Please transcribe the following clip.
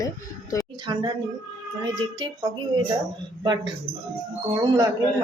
তো এই ঠান্ডা নেই, মানে দেখতে foggy weather, but গরম লাগে।